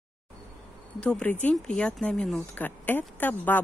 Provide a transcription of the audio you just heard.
Добрый день, приятная минутка. Это баба.